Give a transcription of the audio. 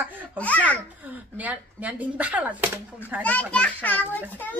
好吓人！年龄大了，从凤胎的话都吓人的。